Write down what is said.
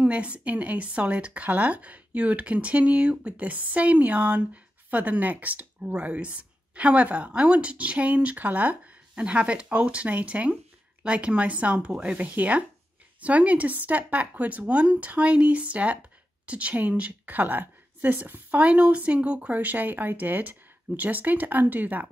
This in a solid color, you would continue with this same yarn for the next rows. However, I want to change color and have it alternating like in my sample over here. So I'm going to step backwards one tiny step to change color. So this final single crochet I did, I'm just going to undo that.